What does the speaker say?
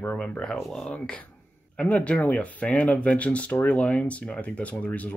Remember how long. I'm not generally a fan of vengeance storylines. You know, I think that's one of the reasons